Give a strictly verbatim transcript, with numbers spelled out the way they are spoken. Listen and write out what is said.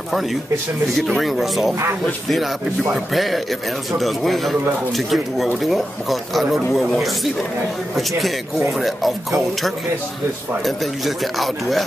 In front of you to get the ring rust off. Then I'll be prepared if Anderson does win to give the world what they want, because I know the world wants to see that. But you can't go over that off cold turkey and think you just can outdo.